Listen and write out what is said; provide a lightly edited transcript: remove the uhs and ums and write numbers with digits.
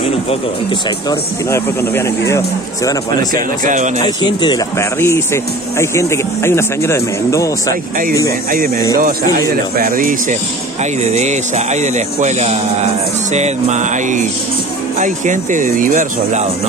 Un poco en qué sector, que no después cuando vean el video se van a poner celosos. Claro, hay gente de Las Perdices, hay gente que... Hay una señora de Mendoza. Hay de Mendoza, hay de Las Perdices, hay de Dehesa, hay de la escuela SEDMA, hay gente de diversos lados, ¿no?